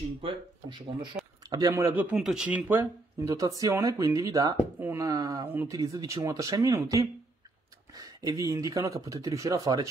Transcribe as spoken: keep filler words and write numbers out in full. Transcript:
Un secondo solo. Abbiamo la due punto cinque in dotazione, quindi vi dà una, un utilizzo di cinquantasei minuti e vi indicano che potete riuscire a fare.